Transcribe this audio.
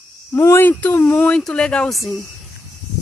Muito, muito legalzinho.